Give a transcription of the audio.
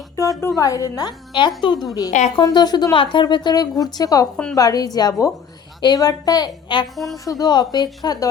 একটু আধটু বাইরে না, এত দূরে। এখন তো শুধু মাথার ভেতরে ঘুরছে কখন বাড়ি যাব। এবারটা এখন শুধু অপেক্ষা।